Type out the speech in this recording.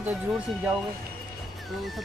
तो ज़रूर सीख जाओगे। तो सब।